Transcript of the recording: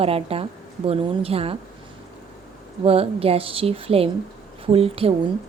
पराठा बनवून घ्या व गॅसची फ्लेम फुल ठेवून.